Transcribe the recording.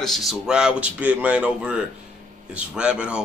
So ride with your big man over here. It's Rabbit Hole.